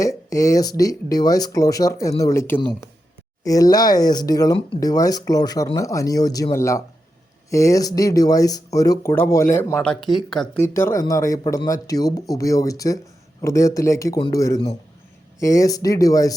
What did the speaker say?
ASD device closure എന്ന് വിളിക്കുന്നു. എല്ലാ ASDകളും ഡിവൈസ് ക്ലോഷറിന് അനുയോജ്യമല്ല. ASD device ഒരു കുട പോലെ മടക്കി കത്തീറ്റർ എന്നറിയപ്പെടുന്ന ട്യൂബ് ഉപയോഗിച്ച് ഹൃദയത്തിലേക്ക് കൊണ്ടുവരുന്നു. ASD device.